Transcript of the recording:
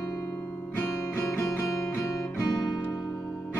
(no speech)